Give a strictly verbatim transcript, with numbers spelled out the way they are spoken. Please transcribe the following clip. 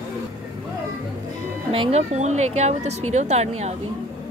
महंगा फ़ोन लेके आपको तस्वीरें उतारनी आ गई।